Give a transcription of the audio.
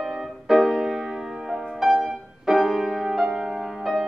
(no speech)